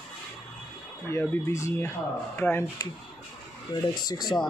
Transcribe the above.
ये अभी बिजी हैं ट्रायम्फ की ZX6R।